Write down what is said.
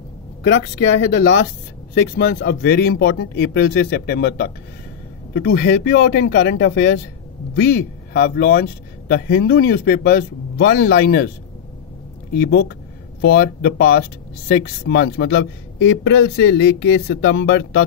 Crux क्या है? The last 6 months are very important, April से सितंबर तक। तो to help you out in current affairs, we have launched the Hindu newspapers one liners e book for the past 6 months. मतलब अप्रैल से लेके सितंबर तक।